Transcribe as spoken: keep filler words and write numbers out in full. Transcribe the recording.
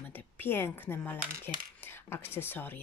Te piękne, maleńkie akcesoria.